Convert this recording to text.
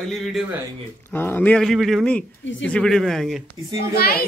अगली वीडियो में आएंगे। हाँ नहीं, अगली वीडियो में नहीं, इसी वीडियो में आएंगे। इसी वीडियो में।